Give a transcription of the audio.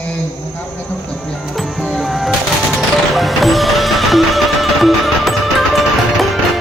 นะครับ ไม่ต้องจัดเตรียมมาทันที